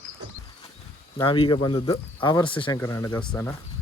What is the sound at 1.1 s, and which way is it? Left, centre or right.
Speech, centre.